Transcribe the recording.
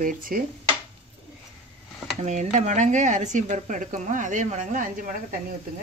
போயிடுச்சு. நம்ம எந்த மடங்கு அரிசியும் பருப்பும் எடுக்கமோ அதே மடங்குல 5 மடங்கு தண்ணி ஊற்றுங்க.